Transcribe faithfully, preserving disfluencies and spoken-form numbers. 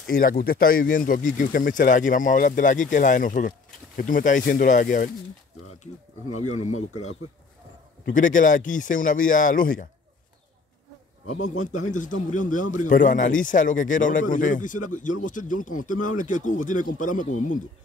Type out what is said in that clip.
Y la que usted está viviendo aquí, que usted me dice la de aquí, vamos a hablar de la de aquí, que es la de nosotros. Que tú me estás diciendo la de aquí, a ver. Aquí es una vida normal que la de afuera. ¿Tú crees que la de aquí sea una vida lógica? Vamos, ¿cuánta gente se está muriendo de hambre en el Pero mundo? Analiza lo que quiero hablar con No, pero yo no usted. Quisiera, yo lo voy a hacer, yo cuando usted me hable aquí de Cuba, tiene que compararme con el mundo.